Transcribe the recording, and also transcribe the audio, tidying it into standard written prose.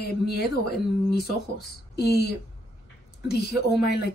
miedo en mis ojos. Y dije: "Oh my, like,